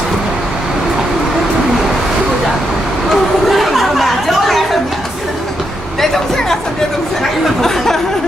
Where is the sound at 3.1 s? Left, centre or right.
Centre.